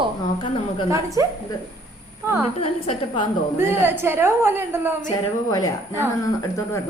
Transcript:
നോക്കാം നമുക്കൊന്ന്. കാണിച്ചേ. ഇത് കണ്ടിട്ട് നല്ല സെറ്റപ്പാന്ന് തോന്നുന്നു. ഇത് ചെരവ പോലെ ഉണ്ടല്ലോ അമ്മി. ചെരവ് പോലെയാ. ഞാനൊന്ന് എടുത്തോണ്ട് വരണം.